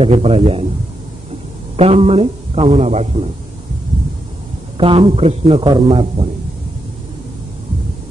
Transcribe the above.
পারা যায় না। কাম মানে কামনা বাসনা, কাম কৃষ্ণ কর্মার্পণে।